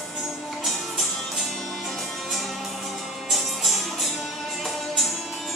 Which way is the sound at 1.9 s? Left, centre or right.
Centre.